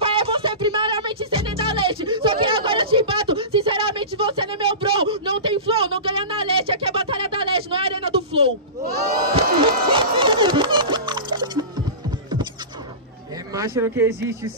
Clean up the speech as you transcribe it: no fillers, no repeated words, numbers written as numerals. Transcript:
É você primeiramente CD da Leste. Só que agora eu te bato, sinceramente você não é meu bro. Não tem flow, não ganha na Leste, aqui é Batalha da Leste, não é Arena do Flow. É mais que existe.